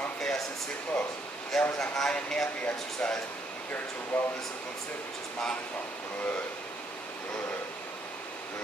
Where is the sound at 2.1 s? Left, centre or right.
Left.